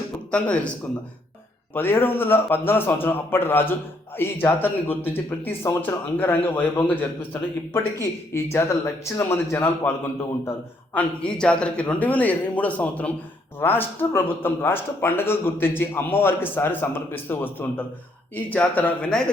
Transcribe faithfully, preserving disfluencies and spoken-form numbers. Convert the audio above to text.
క్లుప్తంగా తెలుసుకుందాం. పదిహేడు వందల పద్నాలుగు సంవత్సరం అప్పటి రాజు ఈ జాతరని గుర్తించి ప్రతి సంవత్సరం అంగరంగ వైభవంగా జరిపిస్తాడు. ఇప్పటికీ ఈ జాతర లక్షల మంది జనాలు పాల్గొంటూ ఉంటారు. అండ్ ఈ జాతరకి రెండు వేల ఇరవై మూడో సంవత్సరం రాష్ట్ర ప్రభుత్వం రాష్ట్ర పండుగ గుర్తించి అమ్మవారికి సారి సమర్పిస్తూ వస్తూ ఉంటారు. ఈ జాతర వినాయక.